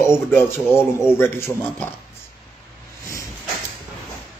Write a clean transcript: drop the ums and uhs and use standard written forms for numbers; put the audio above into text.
Overdubs for all them old records from my pops.